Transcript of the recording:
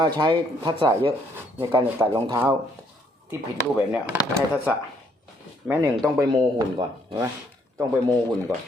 ใช้ทักษะเยอะในการจะตัดรองเท้า ที่ผิดรูปแบบเนี้ยใช้ทักษะ แม้หนึ่งต้องไปโมหุ่นก่อนใช่ไหมต้องไปโมหุ่นก่อน